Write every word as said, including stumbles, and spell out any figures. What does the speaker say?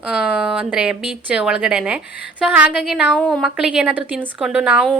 ಅಂದರೆ ಬೀಚ್ ಒಳಗಡೆನೆ. ಸೊ ಹಾಗಾಗಿ ನಾವು ಮಕ್ಕಳಿಗೆ ಏನಾದರೂ ತಿನ್ನಿಸ್ಕೊಂಡು ನಾವು.